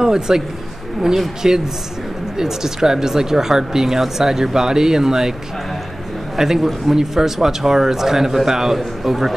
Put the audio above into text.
It's like when you have kids, it's described as like your heart being outside your body, and like I think when you first watch horror, it's kind of about